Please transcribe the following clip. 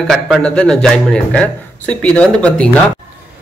Cut பண்ணதை நான் join பண்ணியிருக்கேன். ஸோ இப்போ இதை வந்து பார்த்தீங்கன்னா